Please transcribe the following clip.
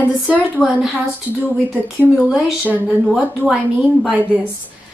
And the third one has to do with accumulation. And what do I mean by this?